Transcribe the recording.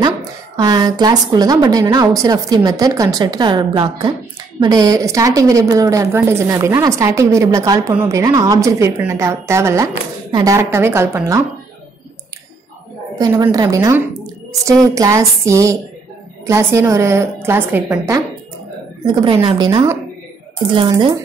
கிளாஸ்க்குள்ளே தான், பட் என்னென்னா outside of the method, constructor or block. But static வேரியபிளோட advantage என்ன அப்படின்னா, நான் ஸ்டாட்டிக் வேரியபிளை கால் பண்ணணும் அப்படின்னா நான் ஆப்ஜெக்ட் கிரியேட் பண்ண தேவையில்ல, நான் டேரெக்டாகவே கால் பண்ணலாம். இப்போ என்ன பண்ணுறேன் அப்படின்னா, first class A, class ஏன்னு ஒரு கிளாஸ் க்ரியேட் பண்ணிட்டேன். அதுக்கப்புறம் என்ன அப்படின்னா இதில் வந்து